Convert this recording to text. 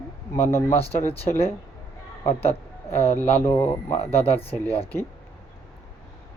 মান্নান মাস্টারের ছেলে, অর্থাৎ লালু দাদার ছেলে আর কি।